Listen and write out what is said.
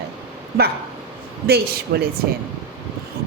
বাহ, বেশ বলেছেন।